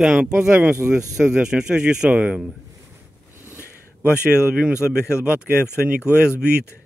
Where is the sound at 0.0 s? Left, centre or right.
Centre.